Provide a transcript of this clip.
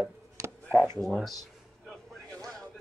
Patch was nice.